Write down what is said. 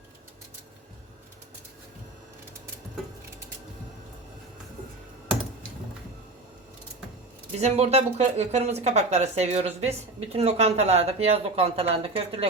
Bizim burada bu kırmızı kabakları seviyoruz biz. Bütün lokantalarda, piyaz lokantalarında, köfte